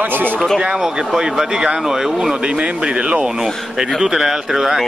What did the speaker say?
Non ci scordiamo che poi il Vaticano è uno dei membri dell'ONU e di tutte le altre.